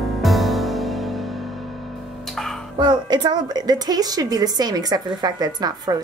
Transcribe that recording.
Well, it's all, the taste should be the same except for the fact that it's not frozen.